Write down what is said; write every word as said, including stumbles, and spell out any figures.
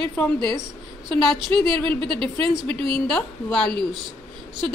From this, so naturally there will be the difference between the values. So.